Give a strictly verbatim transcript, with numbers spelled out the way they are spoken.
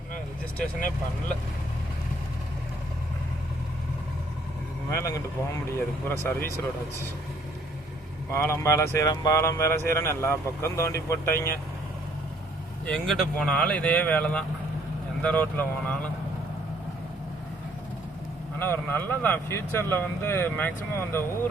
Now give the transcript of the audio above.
இன்னும் ரிஜிஸ்ட்ரேஷனே பண்ணல. இதுக்கு மேலே அங்கிட்டு போக முடியாது, பூரா சர்வீஸ் ரோடாச்சு. பாலம் வேலை செய்கிறேன், பாலம் வேலை செய்கிறேன்னு எல்லா பக்கம் தோண்டி போட்டாங்க. எங்கிட்டு போனாலும் இதே வேலை தான், எந்த ரோட்டில் போனாலும். ஆனால் ஒரு நல்லதான், ஃப்யூச்சரில் வந்து மேக்ஸிமம் அந்த ஊர்.